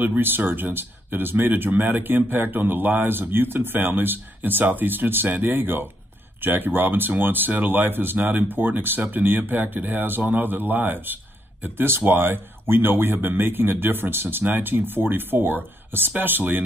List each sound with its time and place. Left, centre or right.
0.0 s speech: right